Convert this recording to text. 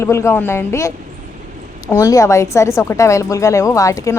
అవైలబుల్గా ఉన్నాయండి. ఓన్లీ ఆ వైట్ శారీస్ ఒకటే అవైలబుల్గా లేవు. వాటికి.